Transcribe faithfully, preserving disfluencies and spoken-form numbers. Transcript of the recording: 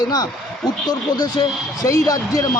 না, উত্তরপ্রদেশে সেই রাজ্যের।